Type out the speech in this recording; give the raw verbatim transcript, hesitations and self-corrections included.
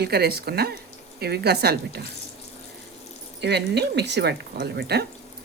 జీలకర్ర వేసుకున్న. ఇవి గసాలు బేట. ఇవన్నీ మిక్సీ పట్టుకోవాలి బేట.